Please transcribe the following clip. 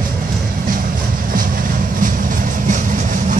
(no speech)